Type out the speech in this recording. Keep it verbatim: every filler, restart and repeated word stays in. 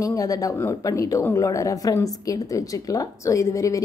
நீங்கள் அதை டவுன்லோட் பண்ணிவிட்டு உங்களோட ரெஃபரன்ஸ்க்கு எடுத்து வச்சுக்கலாம். ஸோ இது வெரி வெரி.